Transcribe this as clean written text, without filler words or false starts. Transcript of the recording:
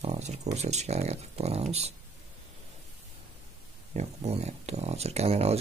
Hozir ko'rsatishga harakat qilib ko'ramiz. Yo'q, bo'lmayapti. Hozir kamera.